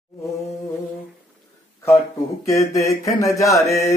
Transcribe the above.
खाटू के देख नजारे।